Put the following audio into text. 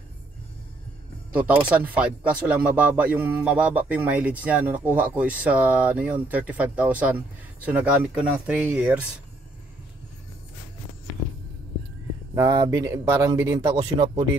2005. Kaso lang mababa pa yung mileage niya. No, nakuha ko is ano yun, 35,000. So nagamit ko ng 3 years. Na parang bininta ko, sinwap ko dito.